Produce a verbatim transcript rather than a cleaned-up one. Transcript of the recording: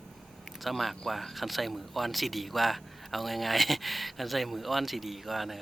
ซะมากกว่าคันใส่มืออ่อนสิดีกว่า เอาง่ายๆ คันใส่มืออ่อนสิดีกว่านะ